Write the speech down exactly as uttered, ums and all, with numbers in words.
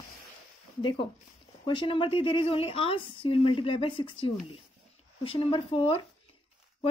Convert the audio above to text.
देखो question number three there is only hours you will multiply by sixty only question number four.